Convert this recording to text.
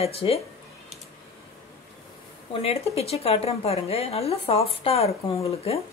ஒன்று எடுத்து பிச்சு காட்டுறேன் பாருங்க, நல்லா சாஃப்டாக இருக்கும் உங்களுக்கு.